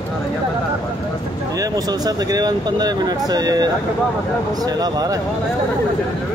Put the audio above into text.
ये मुसलसल तकरीबन 15 मिनट से ये सैलाब आ रहा है।